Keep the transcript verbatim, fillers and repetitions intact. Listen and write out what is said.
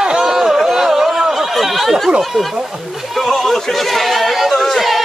Oh, look at the.